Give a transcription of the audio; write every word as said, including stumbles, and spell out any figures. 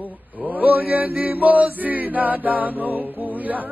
Onye ndị mmụọ ozi na-ada n'ụkwụ ya.